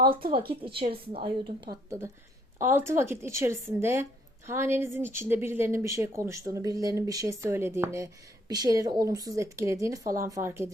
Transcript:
6 vakit içerisinde, ay ödüm patladı. 6 vakit içerisinde hanenizin içinde birilerinin bir şey konuştuğunu, birilerinin bir şey söylediğini, bir şeyleri olumsuz etkilediğini falan fark edeceksiniz.